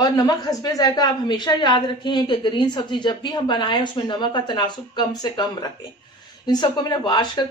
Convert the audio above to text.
और नमक हस्बे जायका। आप हमेशा याद रखें कि ग्रीन सब्जी जब भी हम बनाएं उसमें नमक का तनासुब कम से कम रखें। इन सबको मैंने वॉश कर।